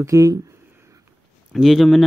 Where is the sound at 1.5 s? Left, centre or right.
Centre.